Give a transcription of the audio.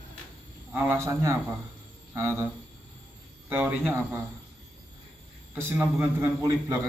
Alasannya apa? Nah, teorinya apa? Kesinambungan dengan pulih belakang.